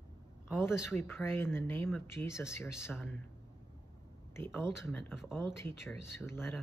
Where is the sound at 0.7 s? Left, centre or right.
Centre.